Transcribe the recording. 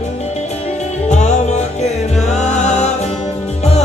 আমাকে না।